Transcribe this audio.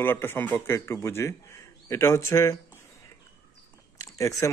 রোলারটা সম্পর্কে একটু বুঝি। এটা হচ্ছে এক্সএম।